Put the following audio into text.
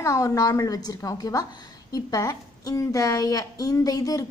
நான் ஒரு நார்மல் வச்சுருக்கேன், ஓகேவா? இப்போ இந்த இது இருக்கு.